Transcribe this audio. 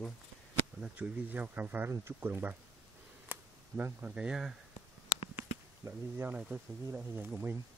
Đó là chuỗi video khám phá rừng trúc của đồng bằng. Vâng, còn cái đoạn video này tôi sẽ ghi lại hình ảnh của mình.